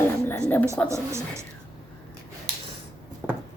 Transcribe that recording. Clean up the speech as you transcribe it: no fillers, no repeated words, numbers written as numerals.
Kalemlerle bu kadar olur.